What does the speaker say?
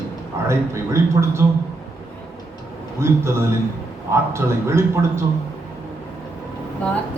அழைப்பை வெளிப்படுத்தும், உயிர்த்தெழுதலின் ஆற்றலை வெளிப்படுத்தும். வார்த்தை.